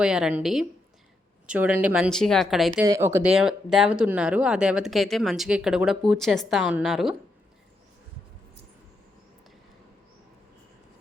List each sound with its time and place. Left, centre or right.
0.0 s speech: centre
2.8 s speech: centre